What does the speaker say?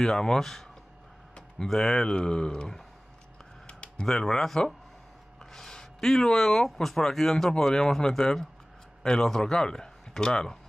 Digamos, del brazo. Y luego, pues por aquí dentro podríamos meter el otro cable, claro.